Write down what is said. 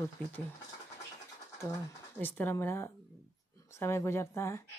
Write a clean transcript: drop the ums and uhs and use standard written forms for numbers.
दूध पीती हूँ। तो इस तरह मेरा समय गुजरता है।